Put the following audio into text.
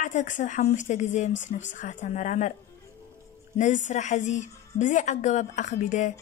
4 ክሳብ 5 ግዜ ምስ ነብስኻ ተመራመር። ነዚ ስራሕ እዚ ብዘይ ኣገባብ ኣኽቢደ።